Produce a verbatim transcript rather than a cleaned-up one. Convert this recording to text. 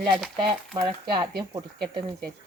അടുത്ത മഴയ്ക്ക് ആദ്യം പൊടിക്കട്ടെ എന്ന് വിചാരിച്ചു.